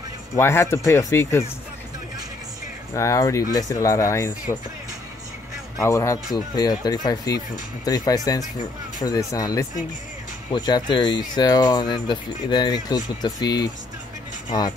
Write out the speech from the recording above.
Well, I have to pay a fee because I already listed a lot of items, so I would have to pay a 35 fee for 35 cents for this listing, which after you sell, and then it includes with the fee.